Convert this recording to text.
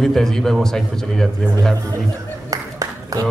तहजीब है वो साइड पे चली जाती है, we have to eat. तो।